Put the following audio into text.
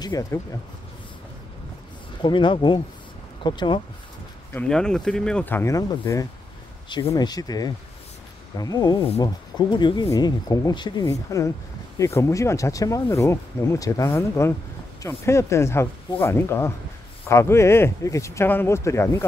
움직여야 되고요. 고민하고 걱정하고 염려하는 것들이 매우 당연한 건데, 지금의 시대에 너무 뭐 996이니 007이니 하는 이 근무시간 자체만으로 너무 재단하는 건 좀 편협된 사고가 아닌가, 과거에 이렇게 집착하는 모습들이 아닌가.